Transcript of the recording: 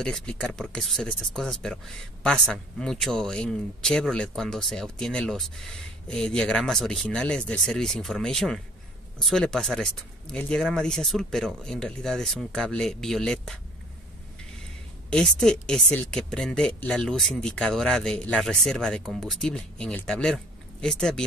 Explicar por qué suceden estas cosas, pero pasan mucho en Chevrolet cuando se obtienen los diagramas originales del Service Information. Suele pasar esto. El diagrama dice azul, pero en realidad es un cable violeta. Este es el que prende la luz indicadora de la reserva de combustible en el tablero. Este viene